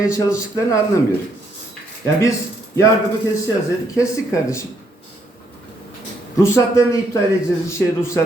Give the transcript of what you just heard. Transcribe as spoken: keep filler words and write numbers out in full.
Çalıştıklarını anlamıyorum. Ya biz yardımı keseceğiz dedik. Kestik kardeşim. Ruhsatlarını iptal edeceğiz. İş yeri ruhsat.